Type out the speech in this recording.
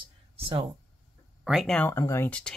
So right now I'm going to